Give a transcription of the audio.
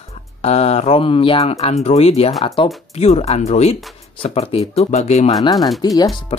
ROM yang Android ya, atau pure Android seperti itu. Bagaimana nanti ya seperti.